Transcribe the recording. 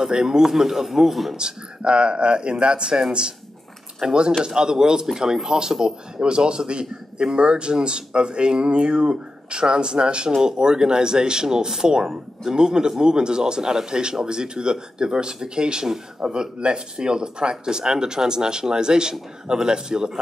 Of a movement of movements. In that sense, it wasn't just other worlds becoming possible, it was also the emergence of a new transnational organizational form. The movement of movements is also an adaptation, obviously, to the diversification of a left field of practice and the transnationalization of a left field of practice.